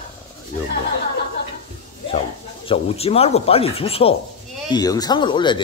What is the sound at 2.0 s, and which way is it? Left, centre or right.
Speech, centre.